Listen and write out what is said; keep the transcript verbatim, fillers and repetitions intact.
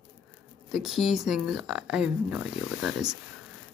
The key things, I, I have no idea what that is.